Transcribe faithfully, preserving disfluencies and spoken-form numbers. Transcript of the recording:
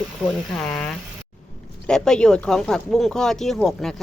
ทุกคนค่ะ และประโยชน์ของผักบุ้งข้อที่หกนะคะ